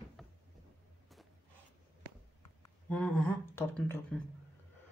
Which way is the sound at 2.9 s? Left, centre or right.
Centre.